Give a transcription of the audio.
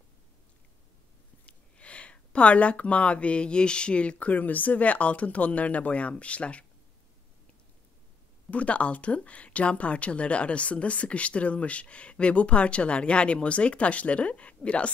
Parlak mavi, yeşil, kırmızı ve altın tonlarına boyanmışlar. Burada altın cam parçaları arasında sıkıştırılmış ve bu parçalar, yani mozaik taşları biraz